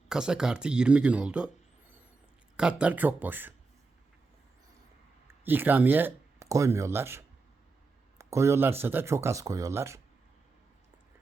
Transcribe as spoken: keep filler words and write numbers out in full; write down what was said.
Kasa kartı yirmi gün oldu. Kartlar çok boş. İkramiye koymuyorlar. Koyuyorlarsa da çok az koyuyorlar.